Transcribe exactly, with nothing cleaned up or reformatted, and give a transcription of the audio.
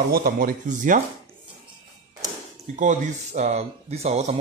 Water molecules here. We call these, uh, these are water.